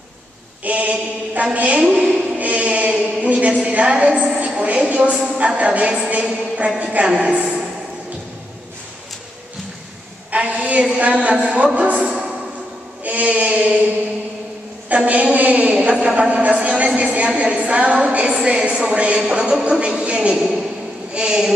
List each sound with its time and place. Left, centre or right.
0.7 s a woman's voice: right
2.3 s chant: right
3.2 s a woman's voice: right
10.3 s a woman's voice: right
14.9 s a woman's voice: right; by 21.5 s centre